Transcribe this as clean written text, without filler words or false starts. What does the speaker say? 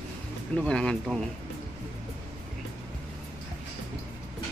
Ano ba naman tong?